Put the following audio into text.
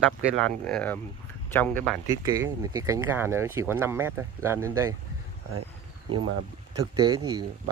Đắp cái lan trong cái bản thiết kế thì cái cánh gà này nó chỉ có 5 mét thôi, ra đến đây. Đấy. Nhưng mà thực tế thì.